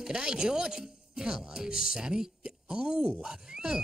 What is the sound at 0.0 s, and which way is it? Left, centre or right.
Speech, right.